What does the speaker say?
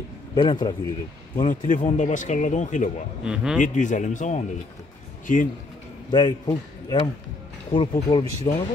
Balandroq yuradi. Buni telefonda boshqariladigan xili bor. 750 ming so'm debdi. Keyin belki pult ham qo'li pult olib ishlaydigan bor.